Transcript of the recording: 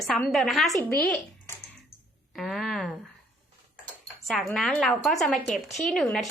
ซ้ำเดิมนะ50 วิ จากนั้นเราก็จะมาเก็บที่1นาที